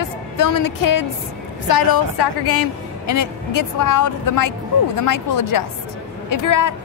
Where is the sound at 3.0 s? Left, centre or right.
Left.